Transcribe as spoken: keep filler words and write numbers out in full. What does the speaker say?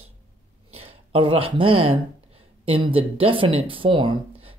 Ar-Rahman in the definite form.